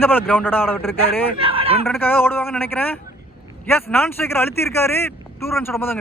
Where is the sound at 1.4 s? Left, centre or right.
Centre.